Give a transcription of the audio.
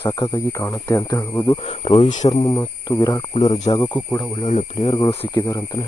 ಸಖತ್ತಾಗಿ ಕಾಣುತ್ತೆ ಅಂತ ಹೇಳ್ಬೋದು. ರೋಹಿತ್ ಶರ್ಮಾ ಮತ್ತು ವಿರಾಟ್ ಕೊಹ್ಲಿ ಅವರ ಜಾಗಕ್ಕೂ ಕೂಡ ಒಳ್ಳೊಳ್ಳೆ ಪ್ಲೇಯರ್ಗಳು ಸಿಕ್ಕಿದ್ದಾರೆ ಅಂತಲೇ.